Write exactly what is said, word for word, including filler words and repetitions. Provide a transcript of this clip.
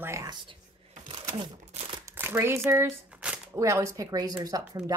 Last. Razors. We always pick razors up from